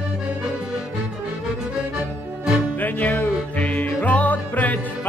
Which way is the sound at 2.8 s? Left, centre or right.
Left.